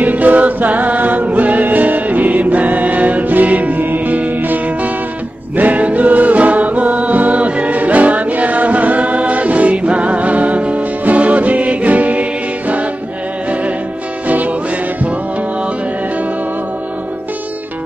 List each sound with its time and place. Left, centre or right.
0.0 s music: right
14.2 s music: right